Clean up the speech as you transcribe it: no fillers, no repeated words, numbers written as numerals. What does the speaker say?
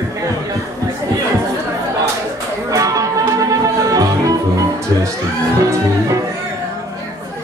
Microphone testing 1, 2.